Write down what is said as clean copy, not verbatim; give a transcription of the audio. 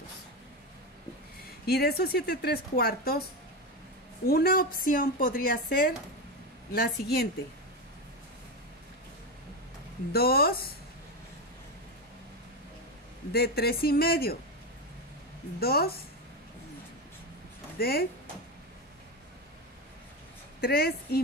Y de esos 7 3/4, una opción podría ser la siguiente. 2 de 3 y medio. 2 de 3 y